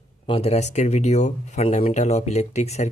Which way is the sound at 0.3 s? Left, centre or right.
Left.